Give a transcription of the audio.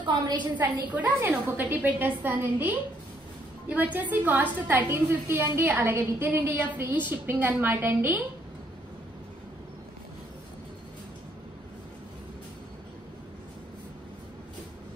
Combinations అన్ని కూడా నేను ఒక్కొక్కటి పెట్టేస్తానండి. ఇవి వచ్చేసి కాస్ట్ 1350 అండి. అలాగే with in India free shipping అనమాట అండి.